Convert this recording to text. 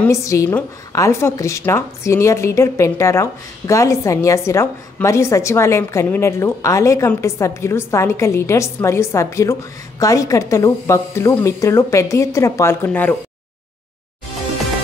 Srinu, Alpha Krishna, senior leader Pentarao, Gali Sanyasirao మరియు సచివాలయం కన్వీనర్లు, ఆలయ కమిటీ సభ్యులు, స్థానిక లీడర్స్ మరియు సభ్యులు, కార్యకర్తలు, భక్తులు, మిత్రులు పెద్ద ఎత్తున పాల్గొన్నారు.